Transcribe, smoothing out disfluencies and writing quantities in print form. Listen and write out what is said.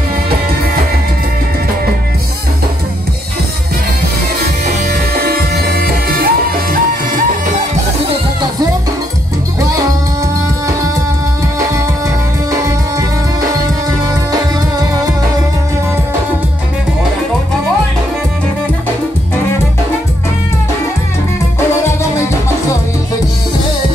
Colorado me llaman, soy.